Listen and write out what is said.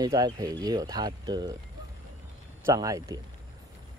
栽培也有它的障碍点。